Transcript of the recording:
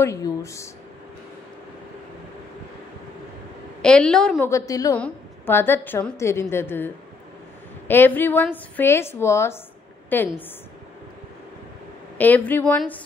Use. எல்லோர் முகத்திலும் பதற்றம் தெரிந்தது. Everyone's face was tense. Everyone's